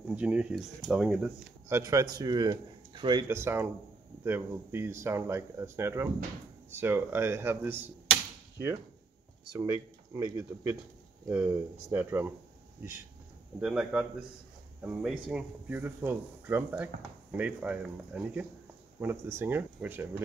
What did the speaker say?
Engineer, he's loving it. I try to create a sound that will be sound like a snare drum. So I have this here, so make it a bit snare drum-ish. And then I got this amazing, beautiful drum bag made by Anike, one of the singer, which I really